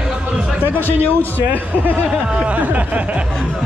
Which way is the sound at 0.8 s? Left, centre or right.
Left.